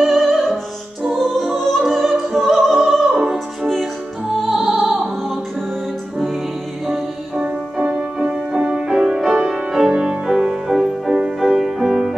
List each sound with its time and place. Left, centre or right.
0.0 s music: centre
4.4 s music: centre
7.9 s music: centre